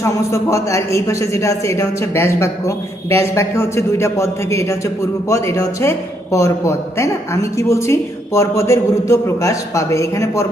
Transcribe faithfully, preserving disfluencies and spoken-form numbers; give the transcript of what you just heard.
সমস্ত পদ। আর এই পাশে যেটা আছে এটা হচ্ছে ব্যাস বাক্য। ব্যাস বাক্যে হচ্ছে দুইটা পদ থাকে, এটা হচ্ছে পূর্বপদ, এটা হচ্ছে পরপদ, তাই না? আমি কি বলছি? পরপদের গুরুত্ব প্রকাশ পাবে এখানে। পর।